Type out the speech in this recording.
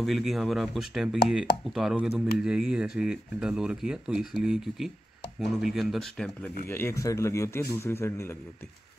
Wheel की यहाँ पर आपको स्टैंप ये उतारोगे तो मिल जाएगी, ऐसे डल हो रखी है तो इसलिए, क्योंकि मोनोव्हील के अंदर स्टैंप लगी हुई है, एक साइड लगी होती है, दूसरी साइड नहीं लगी होती।